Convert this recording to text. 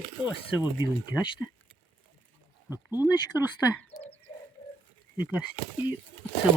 Ось це во біленьке, бачите? От полуничка росте. Якась і оце.